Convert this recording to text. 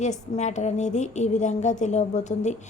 Matter అనేది ఈ విధంగా తెలియబోతుంది.